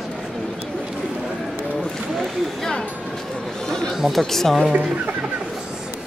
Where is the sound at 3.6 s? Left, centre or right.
Centre.